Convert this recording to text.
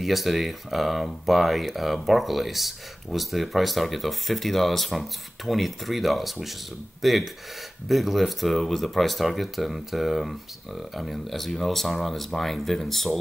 Yesterday by Barclays was the price target of $50 from $23, which is a big, big lift with the price target. And I mean, as you know, Sunrun is buying Vivint Solar.